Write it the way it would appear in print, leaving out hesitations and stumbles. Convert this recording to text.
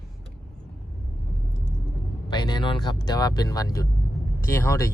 ไปแน่นอนครับ แต่ว่าเป็นวันหยุดที่เราได้